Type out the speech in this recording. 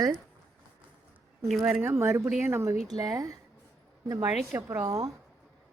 இங்கே பாருங்க, மறுபடியும் நம்ம வீட்டில் இந்த மழைக்கு அப்புறம்.